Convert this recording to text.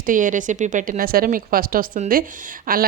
ఏ recipe పెట్టినా సరే మీకు ఫస్ట్ వస్తుంది. అలా.